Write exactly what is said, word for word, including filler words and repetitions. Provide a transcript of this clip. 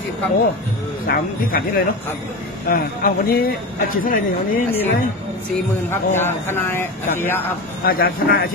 โอ้สามพิกัดนี้เลยเนาะ ครับ อ่าเอาวันนี้อาชีพเท่าไหร่เนี่ยวันนี้มีไหม สี่หมื่นครับจากทนายอาชียะครับ อาจารย์ทนายอา